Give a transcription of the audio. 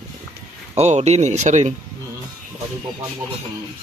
Oo, oh, din eh, isa rin. Baka di pa paano pa ba?